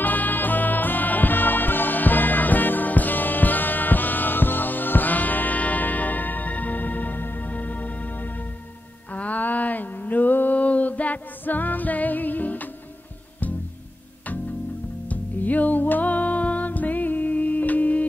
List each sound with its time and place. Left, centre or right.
0.0 s music: left
15.0 s music: left